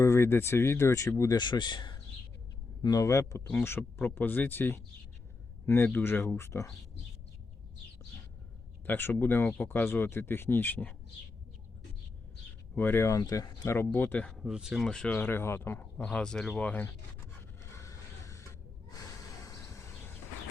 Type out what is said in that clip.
Вийде це відео, чи буде щось нове, тому що пропозицій не дуже густо. Так що будемо показувати технічні варіанти роботи з цим ось агрегатом Газельваген.